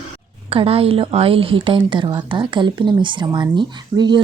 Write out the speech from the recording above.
కడాయిలో oil heat అయిన తర్వాత కలిపిన మిశ్రమాన్ని వీడియో.